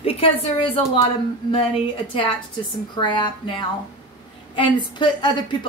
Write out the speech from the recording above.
Because there is a lot of money attached to some crap now. And it's put other people.